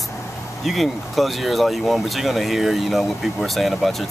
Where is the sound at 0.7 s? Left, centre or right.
Centre.